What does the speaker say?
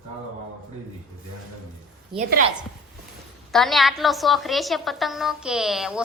ચાલો વાળો પડી જશે, ધ્યાન રાખજે. યતરાજ, તને આટલો શોખ રહેશે પતંગનો કે?